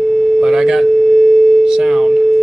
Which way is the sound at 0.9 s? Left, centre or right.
Centre.